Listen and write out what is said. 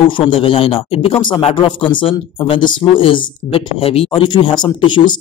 out from the vagina. It becomes a matter of concern when this flow is a bit heavy or if you have some tissues.